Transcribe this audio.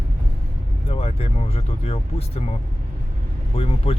Давайте ми вже тут його пустимо, бо йому потім.